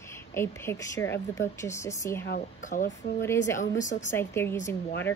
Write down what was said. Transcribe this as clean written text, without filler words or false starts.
A picture of the book just to see how colorful it is. It almost looks like they're using water.